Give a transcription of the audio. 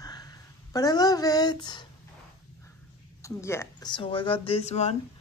But I love it. Yeah, so I got this one.